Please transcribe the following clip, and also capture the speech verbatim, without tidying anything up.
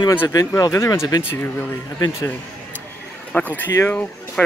Only ones I've been, well, the other ones I've been to, really. I've been to Mukilteo quite